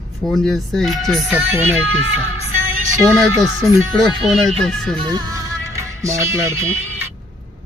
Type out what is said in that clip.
Phone చేస్తే ఇచ్చేస్తా, phone అయితే ఇస్తా. ఫోన్ అయితే వస్తుంది, ఇప్పుడే ఫోన్ అయితే వస్తుంది, మాట్లాడతాం.